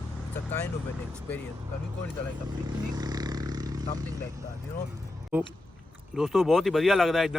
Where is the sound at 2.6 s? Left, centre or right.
Centre.